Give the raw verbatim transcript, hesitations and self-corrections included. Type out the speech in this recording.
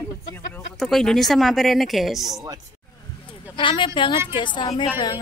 Toko Indonesia mampir ini, guys. Rame banget, guys, rame banget.